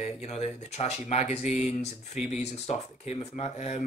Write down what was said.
you know, the trashy magazines and freebies and stuff that came with the